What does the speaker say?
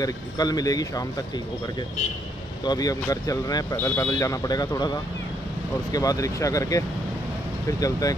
कल मिलेगी शाम तक ठीक हो करके। तो अभी हम घर चल रहे हैं, पैदल पैदल जाना पड़ेगा थोड़ा सा, और उसके बाद रिक्शा करके फिर चलते हैं।